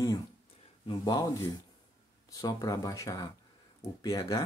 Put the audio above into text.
No balde, só para baixar o pH.